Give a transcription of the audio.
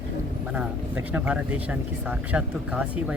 మన దక్షిణ భారతదేశానికి సాక్షాత్తు కాశీ.